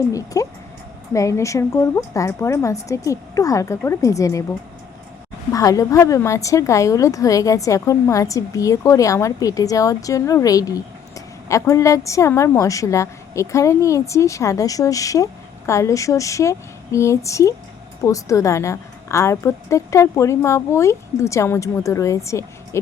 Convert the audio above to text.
মেখে ম্যারিনেশন করব, তারপরে মাছটাকে একটু হালকা করে ভেজে নেব। ভালোভাবে মাছের গায়ে হলুদ হয়ে গেছে। এখন মাছ বিয়ে করে আমার পেটে যাওয়ার জন্য রেডি। এখন লাগছে আমার মশলা। এখানে নিয়েছি সাদা সর্ষে, কালো সর্ষে, নিয়েছি পোস্তদানা, আর প্রত্যেকটার পরিমাপই 2 চামচ মতো রয়েছে।